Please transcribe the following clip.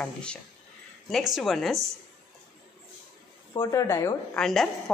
Condition. Next one is photodiode under